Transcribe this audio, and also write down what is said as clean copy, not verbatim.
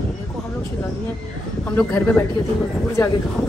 देखो हम लोग शहजादी हैं, हम लोग घर पे बैठी होती हैं, मजदूर जाके काम।